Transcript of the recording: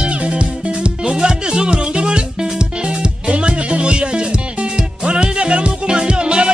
Mobwate ase oboronge bore, omanye komoira echela. Bono rende ekero mokong'anyia abamura.